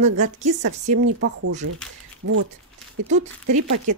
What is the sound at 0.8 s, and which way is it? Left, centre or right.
Speech, right.